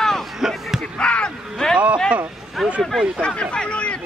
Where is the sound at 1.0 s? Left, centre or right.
Left.